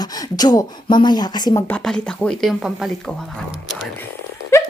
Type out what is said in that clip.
Joe, mamaya kasi magpapalit ako. Ito yung pampalit ko. Hawakan mo.